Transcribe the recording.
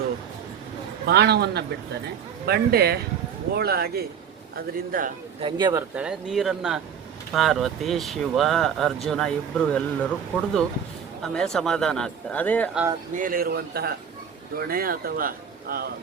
ಬಾಣವನ್ನು ಬಿಡ್ತಾನೆ. ಬಂಡೆ ಹೋಳಾಗಿ ಅದರಿಂದ ಗಂಗೆ ಬರ್ತಾಳೆ. ನೀರನ್ನು ಪಾರ್ವತಿ, ಶಿವ, ಅರ್ಜುನ ಇಬ್ಬರು ಎಲ್ಲರೂ ಕುಡಿದು ಆಮೇಲೆ ಸಮಾಧಾನ ಆಗ್ತಾರೆ. ಅದೇ ಆ ಮೇಲೆ ಇರುವಂತಹ ದೊಣೆ ಅಥವಾ ಆ.